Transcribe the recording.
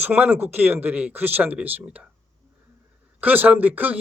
수많은 국회의원들이 크리스찬들이 있습니다. 그 사람들이 거기.